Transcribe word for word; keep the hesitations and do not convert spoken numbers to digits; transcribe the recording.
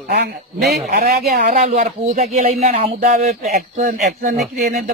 මේ අරයාගේ හරලු අර පූසා කියලා ඉන්නවනේ හමුදාවේ ඇක්ෂන් ඇක්ෂන් එකේ නේද?